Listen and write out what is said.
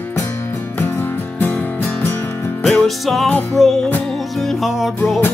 There was soft rolls and hard rolls.